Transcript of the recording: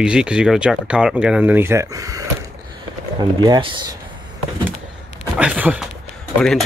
Easy, because you've got to jack the car up and get underneath it. And yes, I put all the engine.